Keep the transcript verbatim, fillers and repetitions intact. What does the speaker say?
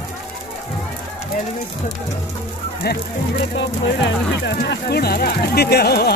कुन?